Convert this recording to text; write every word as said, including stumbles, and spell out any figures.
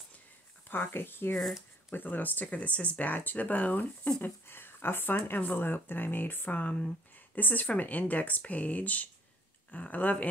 A pocket here with a little sticker that says bad to the bone. A fun envelope that I made from, this is from an index page. Uh, I love